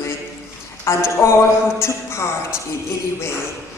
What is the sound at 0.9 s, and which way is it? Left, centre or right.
Speech, left.